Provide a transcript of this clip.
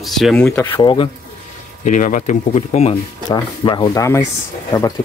Se tiver muita folga, ele vai bater um pouco de comando, tá? Vai rodar, mas vai bater.